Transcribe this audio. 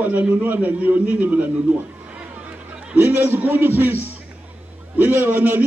Wananunua na ndio nyinyi mnanunua. Ile school fees ile.